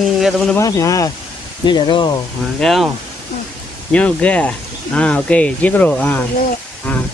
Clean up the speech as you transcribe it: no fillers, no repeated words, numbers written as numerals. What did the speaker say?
Ya, teman-teman, ya. Nyoe jaroe. Ha, kau. Nyoe gah. Ha, okey, cit terus. Ha. Ha.